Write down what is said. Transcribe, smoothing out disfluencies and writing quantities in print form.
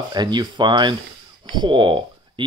And you find, oh,